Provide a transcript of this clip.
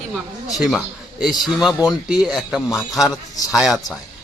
সীমা। এই সীমা বোনটি একটা মাথার ছায়া চায়।